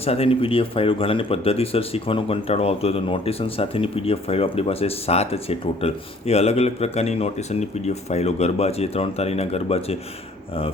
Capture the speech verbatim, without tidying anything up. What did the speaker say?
સાથેની પીડીએફ ફાઇલો, ઘણાને પદ્ધતિસર શીખવાનો કંટાળો આવતો હોય તો નોટેશન સાથેની પીડીએફ ફાઇલો આપણી પાસે સાત છે ટોટલ. એ અલગ અલગ પ્રકારની નોટેશનની પીડીએફ ફાઇલો, ગરબા છે, ત્રણ તાલીના ગરબા છે.